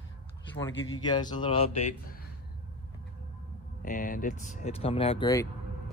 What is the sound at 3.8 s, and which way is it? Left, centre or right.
Speech, left.